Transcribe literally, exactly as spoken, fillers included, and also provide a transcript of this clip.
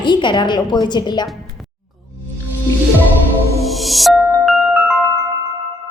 ഈ കരാറിൽ ഒപ്പുവെച്ചിട്ടില്ല.